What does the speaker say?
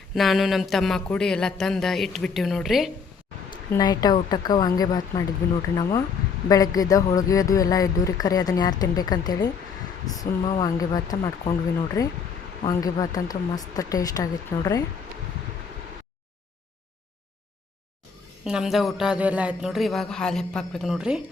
ನಾನು ನಮ್ಮ ತಮ್ಮ ಕೂಡಿ ಎಲ್ಲ ತಂದು ಇಟ್ಬಿಟ್ಟಿವಿ ನೋಡ್ರಿ. ನೈಟ ಊಟಕ್ಕೆ ವಾಂಗಿಬಾತ್ ಮಾಡಿದ್ವಿ ನೋಡ್ರಿ ನಾವು. ಬೆಳಗ್ಗೆದ್ದ ಹೋಳಿಗೆ ಅದು ಎಲ್ಲ ಇದ್ದು ರೀ, ಖರೆ ಅದನ್ನು ಯಾರು ತಿನ್ಬೇಕಂತೇಳಿ ಸುಮ್ಮ ವಾಂಗಿಬಾತ ಮಾಡ್ಕೊಂಡ್ವಿ ನೋಡ್ರಿ. ವಾಂಗಿಬಾತ್ ಅಂತೂ ಮಸ್ತ್ ಟೇಸ್ಟ್ ಆಗಿತ್ತು ನೋಡ್ರಿ. ನಮ್ದು ಊಟ ಅದು ಎಲ್ಲ ಆಯ್ತು ನೋಡ್ರಿ. ಇವಾಗ ಹಾಲು ಹೆಪ್ಪಾಕ್ಬೇಕು ನೋಡ್ರಿ.